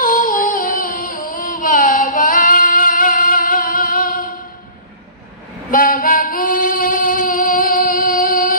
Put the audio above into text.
বাবা, বাবা গো।